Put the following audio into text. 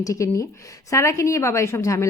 নিয়ে। সারাকে নিয়ে বাবা এসব ঝামেলা।